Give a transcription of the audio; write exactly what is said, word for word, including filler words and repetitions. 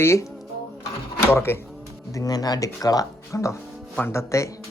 തുറക്ക്. ഇതിങ്ങനെ അടുക്കള കണ്ടോ, പണ്ടത്തെ.